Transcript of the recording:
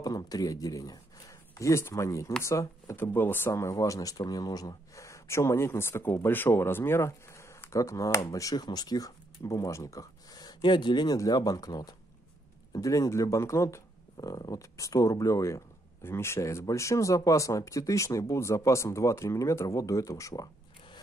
Клапаном три отделения. Есть монетница, это было самое важное, что мне нужно. Причем монетница такого большого размера, как на больших мужских бумажниках. И отделение для банкнот. Отделение для банкнот, вот 100-рублевые вмещает с большим запасом, а пятитысячные будут с запасом 2-3 мм вот до этого шва.